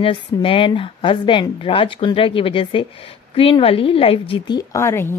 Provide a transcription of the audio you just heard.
Businessman husband Raj Kundra की वजह से क्वीन वाली लाइफ जीती आ रही।